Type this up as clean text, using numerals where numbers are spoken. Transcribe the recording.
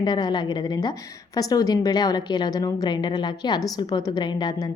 ಗ್ರೈಂಡರಲ್ಲಿ ಆಗಿರೋದ್ರಿಂದ ಫಸ್ಟು ಉದ್ದಿನಬೇಳೆ, ಅವಲಕ್ಕಿ ಎಲ್ಲದನ್ನು ಗ್ರೈಂಡರಲ್ಲಿ ಹಾಕಿ, ಅದು ಸ್ವಲ್ಪ ಹೊತ್ತು ಗ್ರೈಂಡ್ ಆದ ನಂತರ.